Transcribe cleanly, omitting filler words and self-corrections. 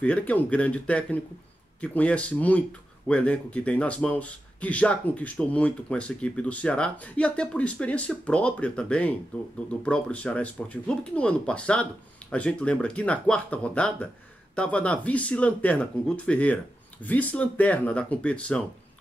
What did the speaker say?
Ferreira, que é um grande técnico, que conhece muito o elenco que tem nas mãos, que já conquistou muito com essa equipe do Ceará, e até por experiência própria também do próprio Ceará Sporting Clube, que no ano passado, a gente lembra aqui, na quarta rodada, estava na vice-lanterna com Guto Ferreira, vice-lanterna da competição.